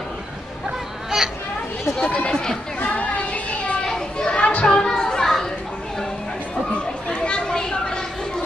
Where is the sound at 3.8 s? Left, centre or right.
Centre.